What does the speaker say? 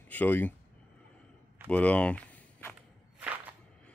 Show you. But.